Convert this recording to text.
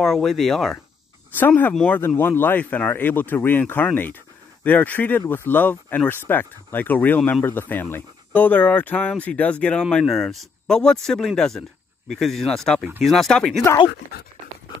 Away they are. Some have more than one life and are able to reincarnate. They are treated with love and respect like a real member of the family. Though there are times he does get on my nerves, but what sibling doesn't? Because he's not stopping. He's not stopping. He's not.